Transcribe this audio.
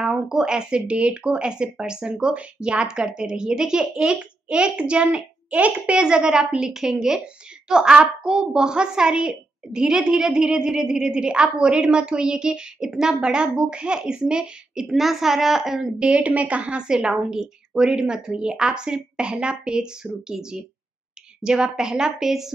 को, ऐसे डेट को, ऐसे पर्सन को याद करते रहिए। देखिए एक पेज अगर आप लिखेंगे तो आपको बहुत सारी धीरे धीरे धीरे धीरे धीरे धीरे, आप वरीड मत होइए कि इतना बड़ा बुक है, इसमें इतना सारा डेट मैं कहाँ से लाऊंगी। वरीड मत होइए, आप सिर्फ पहला पेज शुरू कीजिए। जब आप पहला पेज